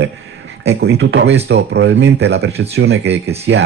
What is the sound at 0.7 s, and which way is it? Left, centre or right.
Speech, right.